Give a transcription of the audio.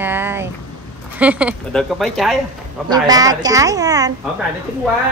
Mình được có mấy trái hôm nay ba trái hả anh? Hôm nay nó chín quá.